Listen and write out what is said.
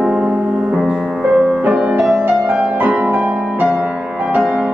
(no speech)